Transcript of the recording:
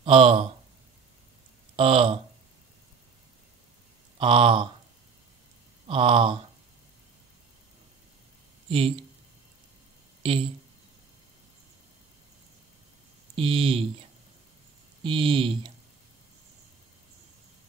A, A, A, A, I, I, E, E.